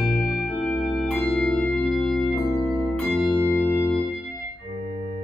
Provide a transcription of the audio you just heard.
(no speech)